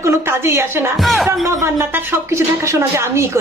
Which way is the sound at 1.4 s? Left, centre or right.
Right.